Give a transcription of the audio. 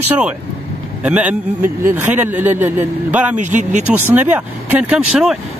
مشروع من خلال البرامج اللي توصلنا بها كان كمشروع.